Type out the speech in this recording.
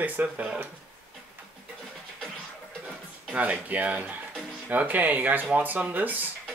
They said that. Not again. Okay, you guys want some of this?